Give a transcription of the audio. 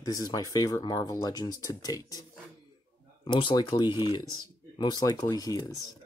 This is my favorite Marvel Legends to date. Most likely he is. Most likely he is.